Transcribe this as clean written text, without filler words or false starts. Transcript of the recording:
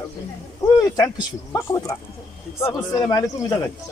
ويتعنكش فيه فاق ويطلع. صافي السلام عليكم إذا غادي.